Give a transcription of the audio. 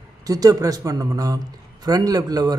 சுவிட்சை ப்ரெஸ் பண்ணோம்னா ஃப்ரண்ட் லெஃப்டில் வர.